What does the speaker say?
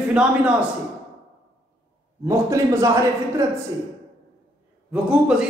Phenomena से, मुख्तलिफ मज़ाहिर फितरत से वकू पज़ीर।